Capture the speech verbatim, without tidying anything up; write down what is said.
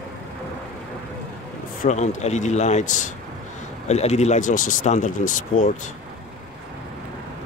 Front L E D lights, L E D lights also standard and sport.